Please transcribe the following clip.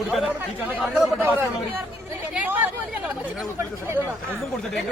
ഈ കണ്ട ബാക്കിയുള്ളവർ ഒന്നും കൊടുത്തിട്ടില്ല.